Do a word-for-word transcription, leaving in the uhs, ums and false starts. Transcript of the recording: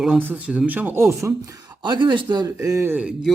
Orantısız çizilmiş ama olsun. Arkadaşlar e,